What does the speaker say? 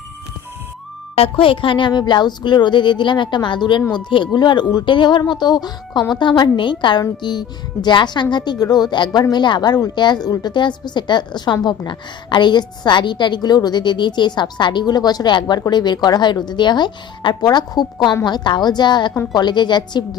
দেখো এখানে আমি ব্লাউজগুলো রোদে দিয়ে দিলাম একটা মাদুরের মধ্যে। এগুলো আর উল্টে দেওয়ার মতো ক্ষমতা আমার নেই, কারণ কি যা সাংঘাতিক রোদ, একবার মেলে আবার উল্টোতে আসবো সেটা সম্ভব না। আর এই যে শাড়ি টাড়িগুলো রোদে দিয়ে দিয়েছি, এই সব শাড়িগুলো বছরে একবার করে বের করা হয়, রোদে দেওয়া হয়, আর পরা খুব কম হয়। তাও যা এখন কলেজে যাচ্ছি।